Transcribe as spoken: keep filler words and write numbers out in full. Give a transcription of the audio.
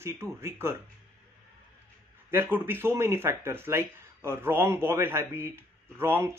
To recur. There could be so many factors like a wrong bowel habit, wrong